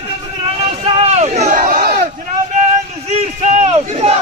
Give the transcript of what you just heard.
राणा साहब, जनाब नजीर साहब।